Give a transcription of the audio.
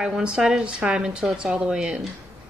One side at a time until it's all the way in.